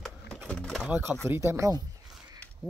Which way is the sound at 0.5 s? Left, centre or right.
Centre.